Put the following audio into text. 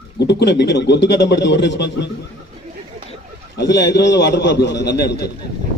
గుటుక్కునే మింగిన గొంతు గడ్డం పడితే ఎవరు రెస్పాన్సిబిలిటీ? అసలు హైదరాబాద్ వాటర్ ప్రాబ్లం నన్నే అడుగుతారు.